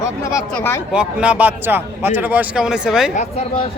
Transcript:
বকনা বাচ্চা ভাই। বকনা বাচ্চা। বাচ্চাটার বয়স কেমন হয়েছে ভাই? বাচ্চার বয়স।